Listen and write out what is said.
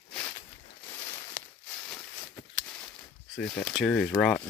See if that cherry's rotten.